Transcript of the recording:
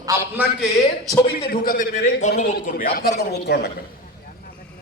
আপনাকে ছবিতে ঢুকাতে পেরে গর্ববোধ করবে, আপনার গর্ববোধ করা লাগবে।